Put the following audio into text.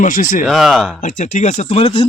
মাস হয়েছে? হ্যাঁ। আচ্ছা ঠিক আছে, তোমার তো।